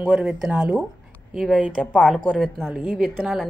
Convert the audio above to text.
గోంగూర విత్తనాలు, ఇవైతే పాలకూర విత్తనాలు. ఈ విత్తనాలు.